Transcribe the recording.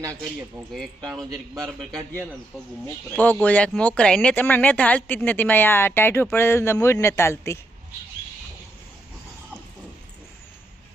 ના કરીએ પણ કે એક ટાણું જરીક બારબર કાઢીએ ને પગું મોકરાય. પોગો જરાક મોકરાય ને હમણાં ને હાલતી જ નથી. મેં આ ટાઢો પડે તો મૂડ નથી હાલતી.